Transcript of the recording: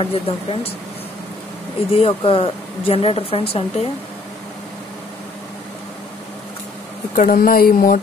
చేద్దాం ఫ్రెండ్స్. ఇది ఒక జనరేటర్ ఫ్రెండ్స్. అంటే ఇక్కడున్న ఈ మోటార్.